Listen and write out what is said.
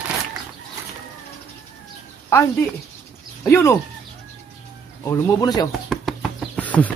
Ah, hindi. Ayun oh. Oh, lumubo na siya oh.